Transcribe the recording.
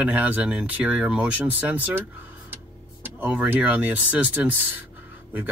It has an interior motion sensor. Over here on the assistance, we've